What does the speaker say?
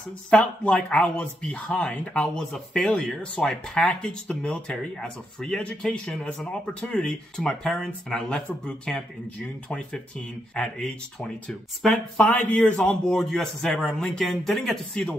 Felt like I was behind, I was a failure, so I packaged the military as a free education, as an opportunity to my parents, and I left for boot camp in June 2015 at age 22. Spent 5 years on board USS Abraham Lincoln, didn't get to see the